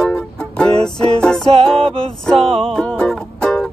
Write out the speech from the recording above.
This is a Sabbath song.